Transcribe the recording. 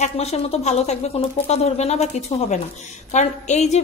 এক মাসের মতো ভালো থাকবে, কোনো পোকা ধরবে না বা কিছু হবে না। কারণ এই যে